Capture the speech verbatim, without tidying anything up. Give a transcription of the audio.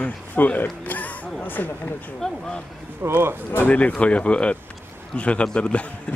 فؤاد. هذه ليك خويا فؤاد، مش خاطر.